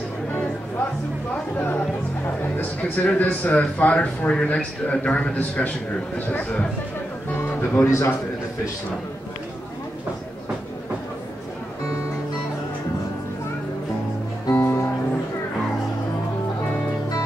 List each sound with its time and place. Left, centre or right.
1.6 s a man's voice: left
7.3 s music: left
7.8 s a man's voice: left
14.5 s music: left